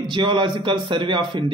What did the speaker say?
Geological Survey of India.